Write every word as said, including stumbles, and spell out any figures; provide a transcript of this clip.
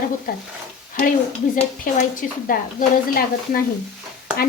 होतात. हळीव भिजत ठेवायची सुद्धा गरज लागत नाही. आणि.